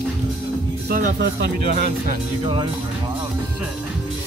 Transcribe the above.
It's like that first time you do a handstand, you go over and you're like, oh shit.